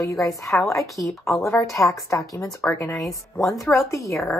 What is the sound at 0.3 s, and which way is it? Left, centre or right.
Speech, centre.